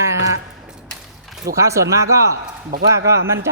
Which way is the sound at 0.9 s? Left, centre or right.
Centre.